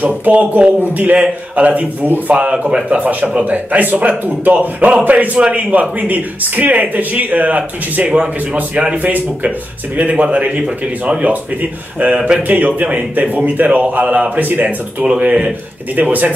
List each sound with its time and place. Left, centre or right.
0.2 s a man's voice: right
2.3 s speech: centre
3.0 s speech: right
12.4 s speech: right
15.0 s speech: right